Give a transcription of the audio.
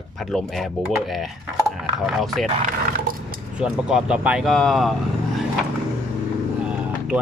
พัดลมแอร์ blower แอร์ ถอดออกเสร็จ ส่วนประกอบต่อไปก็ ตัว